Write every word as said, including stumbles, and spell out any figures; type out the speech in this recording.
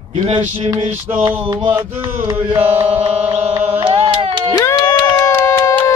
Güneşim hiç doğmadı ya.